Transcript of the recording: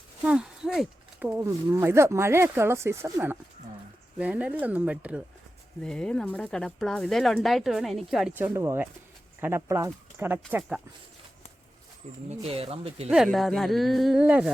ആ, ഇപ്പോൾ ഇത് മഴയൊക്കെ ഉള്ള സീസൺ വേണം, വേനലിലൊന്നും വെട്ടരുത്. ഇതേ നമ്മുടെ കടപ്ലാവ്, ഇതെല്ലാം ഉണ്ടായിട്ട് വേണം എനിക്കും അടിച്ചോണ്ട് പോകാൻ. കടപ്ലാവ്, കടച്ചക്ക. ഇതിന് കേറാൻ പറ്റില്ല. ഇത് കണ്ടോ, നല്ല.